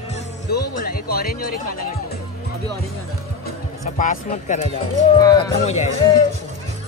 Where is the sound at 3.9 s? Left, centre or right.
Left.